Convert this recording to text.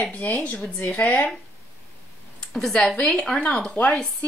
Bien, je vous dirais, vous avez un endroit ici.